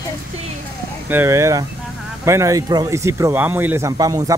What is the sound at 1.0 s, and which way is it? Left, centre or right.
Speech, centre.